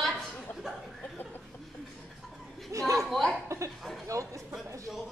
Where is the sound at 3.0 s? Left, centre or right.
Centre.